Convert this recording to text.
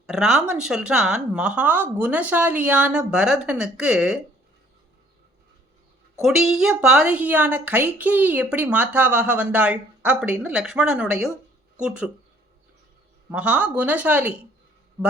ராமன் சொல்றான், மகா குணசாலியான பரதனுக்கு கொடிய பாதகியான கைகேயி எப்படி மாதாவாக வந்தாள் அப்படின்னு லக்ஷ்மணனுடைய கூற்று. மகா குணசாலி.